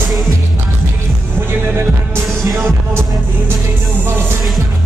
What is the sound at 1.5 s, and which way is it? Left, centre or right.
Heart sounds, right.